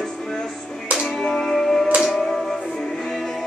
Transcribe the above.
Christmas we love.